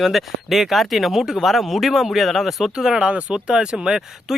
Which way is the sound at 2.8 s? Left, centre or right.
Centre.